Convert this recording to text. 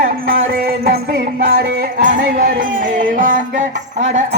மாறே தம்பி மாறே அனைவருமே வாங்க அட.